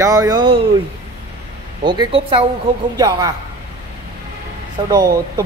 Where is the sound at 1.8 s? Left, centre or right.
Centre.